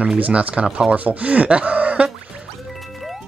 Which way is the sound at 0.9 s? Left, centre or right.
Right.